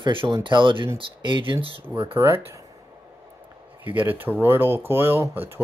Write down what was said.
Artificial intelligence agents were correct. If you get a toroidal coil, a